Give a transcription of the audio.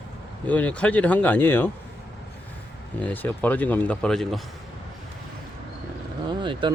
이건 칼질을 한 거 아니에요. 예, 제가 벌어진 겁니다. 벌어진 거. 일단.